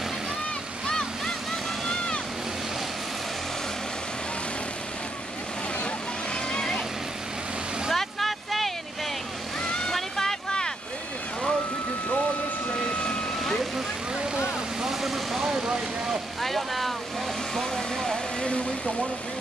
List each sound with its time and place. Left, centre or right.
0.8 s waves: left
6.5 s vehicle: left
7.9 s vehicle: centre
9.9 s vehicle: centre
12.9 s vehicle: left
14.8 s vehicle: centre
15.5 s vehicle: right
16.3 s vehicle: centre
17.6 s vehicle: centre